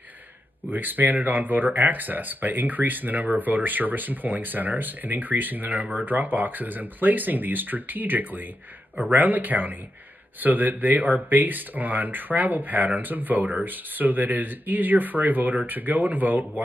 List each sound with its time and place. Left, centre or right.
0.7 s speech: right